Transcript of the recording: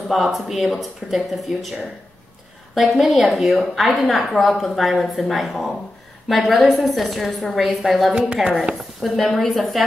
Ball to be able to predict the future. Like many of you, I did not grow up with violence in my home. My brothers and sisters were raised by loving parents with memories of family.